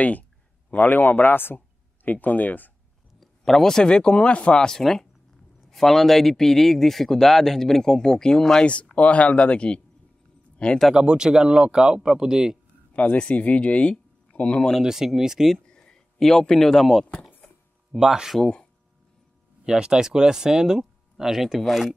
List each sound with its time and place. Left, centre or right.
0.0 s speech: left
3.2 s speech: centre; by 4.6 s left
4.6 s speech: centre
8.9 s speech: left
10.9 s speech: centre
12.9 s speech: left
14.8 s speech: centre
15.5 s speech: centre
17.9 s speech: centre
18.4 s speech: centre
19.6 s speech: centre